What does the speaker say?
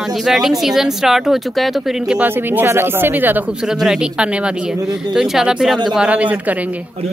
हाँ जी, wedding season start हो चुका है, तो फिर इनके पास भी इंशाल्लाह इससे भी ज़्यादा खूबसूरत वैरायटी आने वाली है, तो इंशाल्लाह फिर हम दोबारा विजिट करेंगे।